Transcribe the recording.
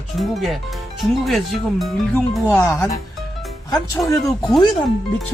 중국에 지금 일경구화 한 척에도 거의 다.